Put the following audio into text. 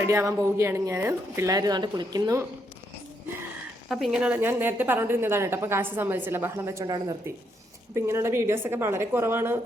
Ready ആവാൻ പോവുകയാണ് ഞാൻ. പിള്ളേർ കണ്ട് കുളിക്കുന്നു. അപ്പോൾ ഇങ്ങനെയുള്ള ഞാൻ നേരത്തെ പറഞ്ഞുകൊണ്ടിരുന്നതാണ് കേട്ടോ. അപ്പോൾ കാശ് സമ്മതിച്ചില്ല, ബഹളം വെച്ചുകൊണ്ടാണ് നിർത്തി. അപ്പോൾ ഇങ്ങനെയുള്ള വീഡിയോസൊക്കെ വളരെ കുറവാണ്.